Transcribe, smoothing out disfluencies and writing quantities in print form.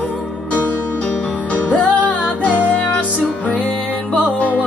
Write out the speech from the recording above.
But there's a rainbow.